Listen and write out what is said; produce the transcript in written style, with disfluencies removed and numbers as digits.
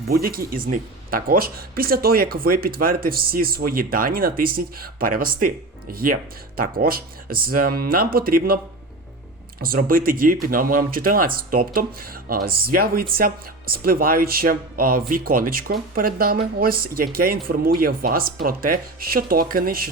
Будь-який із них. Також, після того, як ви підтвердите всі свої дані, натисніть "Перевести". Є. Також нам потрібно зробити дію під номером 14, тобто з'явиться спливаюче віконечко перед нами, ось, яке інформує вас про те, що токени, що